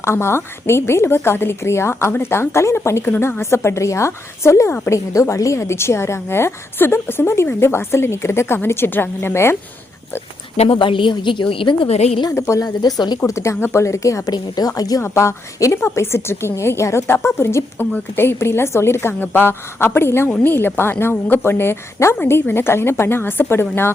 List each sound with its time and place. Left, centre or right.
0.0 s a woman's voice: left
11.3 s a woman's voice: left
12.3 s speech: left
12.6 s speech: left
13.2 s speech: left
14.3 s a woman's voice: left
14.8 s a woman's voice: left
15.0 s a woman's voice: left